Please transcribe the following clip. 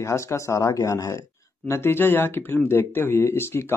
इतिहास का सारा ज्ञान है। नतीजा यह कि फिल्म देखते हुए इसकी।